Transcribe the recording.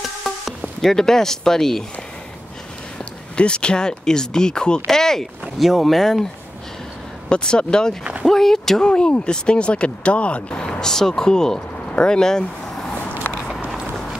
You're the best, buddy. This cat is the cool. Hey! Yo, man. What's up, dog? What are you doing? This thing's like a dog. So cool. All right, man.